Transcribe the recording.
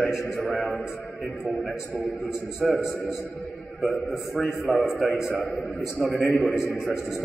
Around import and export goods and services, but the free flow of data is not in anybody's interest to stop.